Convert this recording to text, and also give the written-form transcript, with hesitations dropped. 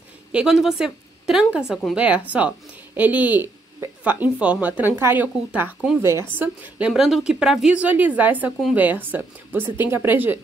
E aí, quando você tranca essa conversa, ó, ele informa trancar e ocultar conversa. Lembrando que para visualizar essa conversa, você tem que